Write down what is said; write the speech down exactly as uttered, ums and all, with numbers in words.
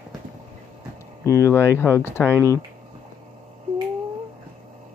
You like hugs, Tiny? Yeah.